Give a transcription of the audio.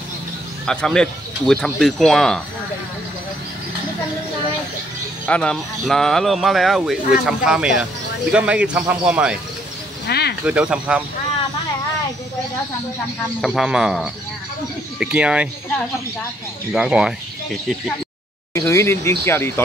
啊，参咧有的参猪肝啊。啊，那彼落马来亚有的参蚶的啊，你敢买去参蚶看觅？啊。去佗参蚶。啊，马来亚这条参蚶。参蚶啊，会惊的。毋敢看。去恁行伫。